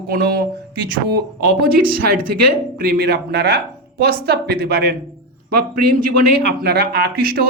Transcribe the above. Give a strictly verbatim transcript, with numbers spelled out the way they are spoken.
কোনো কিছু opposite side থেকে প্রেমের আপনারা প্রস্তাব পেতে পারেন বা প্রেম জীবনে আপনারা আকৃষ্ট।